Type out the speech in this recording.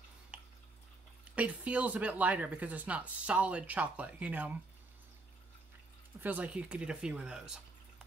It feels a bit lighter because it's not solid chocolate, you know? It feels like you could eat a few of those.